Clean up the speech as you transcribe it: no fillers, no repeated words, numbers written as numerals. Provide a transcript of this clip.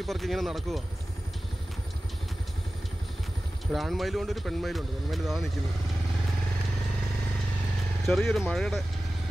പറക്കി ഇങ്ങനെ നടക്കുക. ഒരു ആൺമയിലും ഉണ്ട്, ഒരു പെൺമയിലും ഉണ്ട്. പെൺമയിൽ ഇതാ നിൽക്കുന്നു. ചെറിയൊരു മഴയുടെ